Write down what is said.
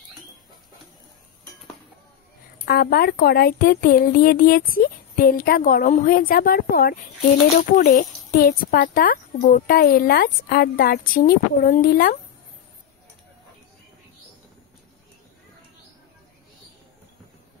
আবার কড়াইতে তেল দিয়ে দিয়েছি। তেলটা গরম হয়ে যাবার পর তেলের ওপরে তেজপাতা, গোটা এলাচ আর দারচিনি ফোড়ন দিলাম।